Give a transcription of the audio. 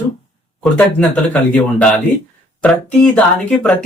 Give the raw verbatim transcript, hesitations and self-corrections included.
కృతజ్ఞతలు కలిగి ఉండాలి. ప్రతి దానికి ప్రతి.